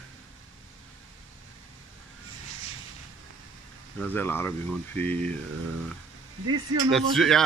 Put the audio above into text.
هذا العربي هون في This you know That's, yeah.